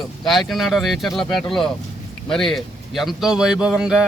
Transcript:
కాకినాడ రేచర్లపేటలో మరి ఎంతో వైభవంగా